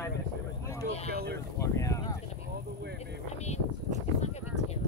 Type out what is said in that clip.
Let's go, Keller. Yeah. It's gonna be all the way, baby. I mean, it's not gonna be terrible.